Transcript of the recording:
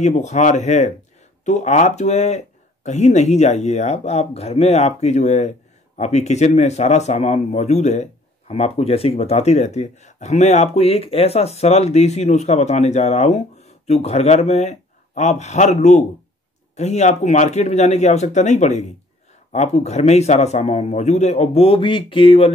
ये बुखार है तो आप जो है कहीं नहीं जाइए, आप घर में आपके जो है आपकी किचन में सारा सामान मौजूद है। हम आपको जैसे कि बताते रहते हैं, हमें आपको एक ऐसा सरल देसी नुस्खा बताने जा रहा हूँ जो घर घर में आप हर लोग, कहीं आपको मार्केट में जाने की आवश्यकता नहीं पड़ेगी, आपको घर में ही सारा सामान मौजूद है और वो भी केवल।